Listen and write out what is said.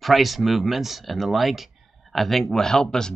price movements and the like, I think will help us